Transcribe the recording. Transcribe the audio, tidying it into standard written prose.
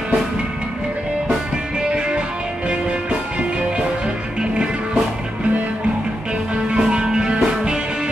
(no speech)